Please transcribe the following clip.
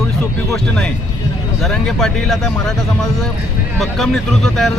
एवढी सोपी गोष्ट नाही. जरांगे पाटील आता मराठा समाजाचं भक्कम नेतृत्व तयार.